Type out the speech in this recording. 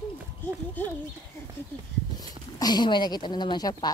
Ay, may nakita na naman siya pa.